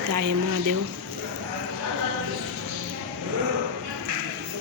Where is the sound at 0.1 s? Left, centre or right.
Right.